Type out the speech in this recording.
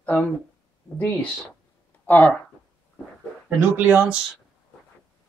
These are the nucleons.